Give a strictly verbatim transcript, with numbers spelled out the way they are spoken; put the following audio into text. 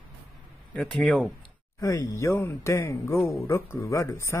やってみよう。はい、よんてんごろく割るさん。